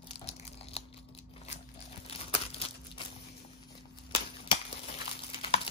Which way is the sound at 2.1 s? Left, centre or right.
Centre.